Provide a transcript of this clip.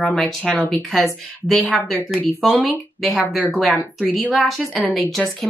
On my channel because they have their 3D foaming, they have their Glam 3D lashes, and then they just came